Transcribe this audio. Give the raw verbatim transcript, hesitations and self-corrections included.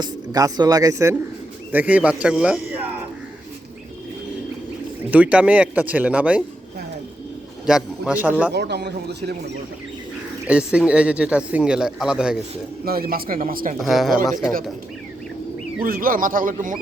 গাছও লাগাইছেন। দেখি বাচ্চাগুলা, দুইটা মেয়ে একটা ছেলে না ভাই? হ্যাঁ হ্যাঁ। যাক মাশাল্লাহ। বড়টা মনে হয় সম্ভবত ছেলে মনে হয় বড়টা। এই যে সিং, এই যে যেটা সিঙ্গেল আলাদা হয়ে গেছে। না, এই যে মাঝখানটা, মাঝখানটা। হ্যাঁ হ্যাঁ, মাঝখানটা। পুরুষগুলো আর মাথাগুলো একটু মোটা।